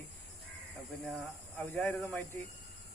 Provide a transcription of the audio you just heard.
പിന്നെ ഔപചാരികമായിട്ട്.